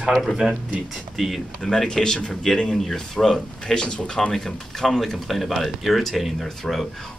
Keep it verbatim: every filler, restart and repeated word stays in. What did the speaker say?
How to prevent the, the, the medication from getting into your throat. Patients will commonly, commonly complain about it irritating their throat.